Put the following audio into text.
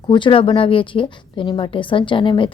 ગૂંચળા બનાવીએ છીએ. તો એની માટે સંચાને મેં